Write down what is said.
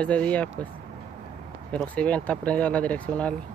Es de día, pues, pero si ven, está prendida la direccional.